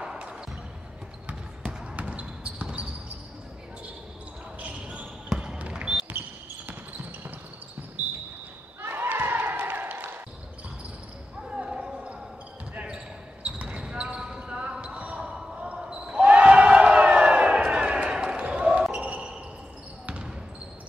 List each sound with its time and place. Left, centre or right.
0.0 s basketball bounce: centre
2.0 s basketball bounce: right
4.6 s basketball bounce: right
5.3 s basketball bounce: centre
6.7 s basketball bounce: right
8.8 s crowd: right
11.4 s basketball bounce: centre